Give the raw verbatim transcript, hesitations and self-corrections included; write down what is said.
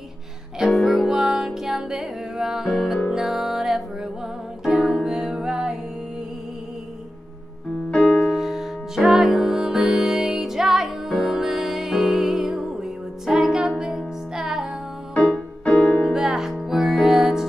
Everyone can be wrong, but not everyone can be right. Jaime, Jaime, we would take a big step backwards.